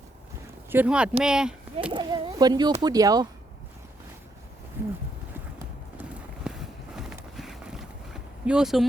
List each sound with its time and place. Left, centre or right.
0.7 s speech: centre
1.9 s speech: centre
4.8 s speech: centre
6.5 s walk: centre
6.9 s a sound: centre